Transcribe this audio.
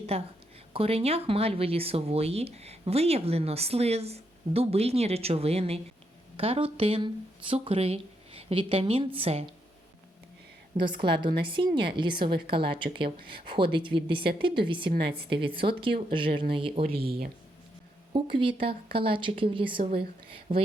Квітах, коренях мальви лісової виявлено слиз, дубильні речовини, каротин, цукри, вітамін С. До складу насіння лісових калачиків входить від 10 до 18% жирної олії. У квітах калачиків лісових.